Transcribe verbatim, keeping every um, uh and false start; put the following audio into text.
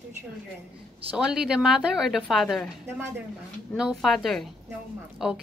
Two children. So only the mother or the father? The mother, ma'am. No father. No, ma'am. Okay.